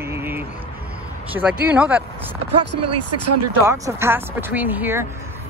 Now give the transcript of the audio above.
She's like, do you know that approximately 600 dogs have passed between here?